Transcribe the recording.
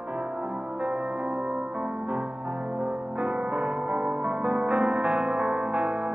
(no speech)